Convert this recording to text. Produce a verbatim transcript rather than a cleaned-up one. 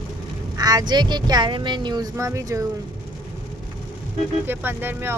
આજે કે ક્યારે મેં ન્યૂઝમાં બી જોયું કે પંદરમી.